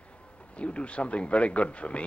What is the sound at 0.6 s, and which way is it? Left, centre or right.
A woman's voice, left.